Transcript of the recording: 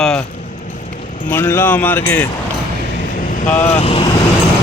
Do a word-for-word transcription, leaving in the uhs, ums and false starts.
मंडला मार्गे हा.